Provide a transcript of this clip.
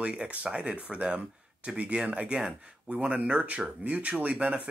Excited for them to begin again. We want to nurture mutually beneficial.